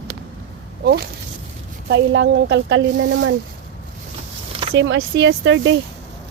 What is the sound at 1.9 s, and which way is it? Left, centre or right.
Speech, right.